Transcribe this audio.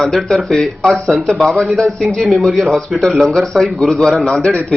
नांदेडतर्फे आज संत बाबा निदान Singhji memorial hospital, langar Sahib gurdwara, Nanded येथे.